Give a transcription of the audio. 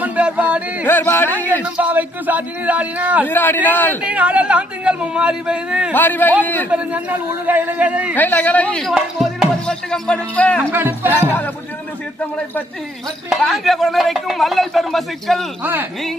பேர்பாடி பேர்பாடி. என்னும் பாவைக்கு சாத்தி நீராடினால் நீராடினால். நாடெல்லாம் திங்கள் மும்மாறி பெய்து மாறி பெய்து. பெருஞ்சன்னல் உழுகையிலுகை கைலகலை. போதில் ஒரு வட்டு கம்படுப்ப கம்படுப்ப. புத்திருந்து சீர்த்த முளை பற்றி வாங்க குழந்தைக்கும் வள்ளல் பெரும் பசுக்கள். நீ.